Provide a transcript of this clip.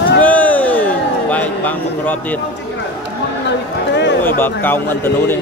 វិញបែកបាំងមកគ្រាប់ទៀត។ អូយ បើកោងអន្តនូនេះ។